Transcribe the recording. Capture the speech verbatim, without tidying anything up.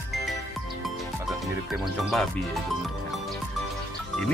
Agak mirip kayak moncong babi ya hidungnya. Ini.